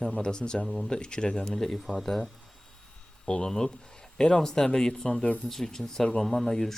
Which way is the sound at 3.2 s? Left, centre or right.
Centre.